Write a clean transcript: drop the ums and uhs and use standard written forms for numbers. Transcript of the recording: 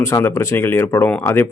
சார்ந்த பிரச்சனைகள் ஏற்படும். அதே